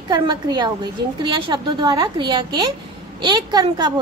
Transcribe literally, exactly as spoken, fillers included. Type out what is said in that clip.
कर्मक क्रिया हो गई, जिन क्रिया शब्दों द्वारा क्रिया के एक कर्म का।